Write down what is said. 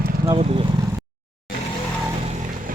Nabadwip.